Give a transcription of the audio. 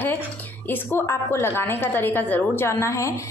है। इसको आपको लगाने का तरीका ज़रूर जानना है।